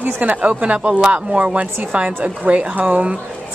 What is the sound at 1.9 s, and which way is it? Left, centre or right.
A woman's voice, right.